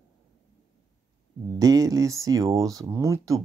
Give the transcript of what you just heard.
Delicioso, muito